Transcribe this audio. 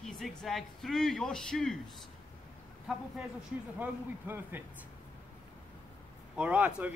Zigzag through your shoes. A couple pairs of shoes at home will be perfect. All right, over